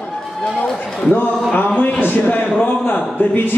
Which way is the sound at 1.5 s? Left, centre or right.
Left.